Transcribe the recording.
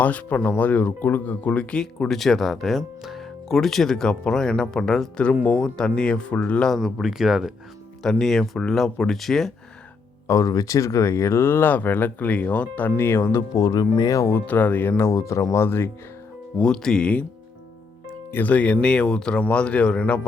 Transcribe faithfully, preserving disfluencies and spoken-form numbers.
Wash பண்ண மாதிரி ஒரு குலுக்கு குலுக்கி குடிச்சிடுறாரு. குடித்ததுக்கப்புறம் என்ன பண்ணுறாரு, திரும்பவும் தண்ணியை ஃபுல்லாக வந்து பிடிக்கிறாரு. தண்ணியை ஃபுல்லாக பிடிச்சி அவர் வச்சிருக்கிற எல்லா விளக்குலேயும் தண்ணியை வந்து பொறுமையாக ஊற்றுறாரு. எண்ணெய் ஊற்றுற மாதிரி ஊற்றி, ஏதோ எண்ணெயை ஊற்றுற மாதிரி அவர் என்ன.